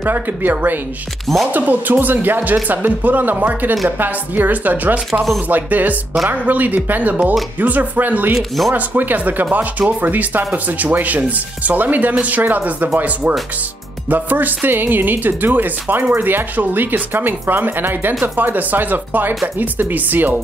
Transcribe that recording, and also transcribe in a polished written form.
Repair could be arranged. Multiple tools and gadgets have been put on the market in the past years to address problems like this, but aren't really dependable, user-friendly, nor as quick as the Kabosh tool for these type of situations. So let me demonstrate how this device works. The first thing you need to do is find where the actual leak is coming from and identify the size of pipe that needs to be sealed.